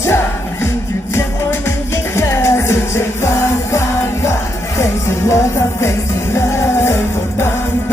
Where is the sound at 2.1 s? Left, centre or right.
Left.